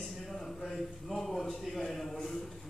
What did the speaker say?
Zmerno naprej. Mnogo od tega je na voljo tudi.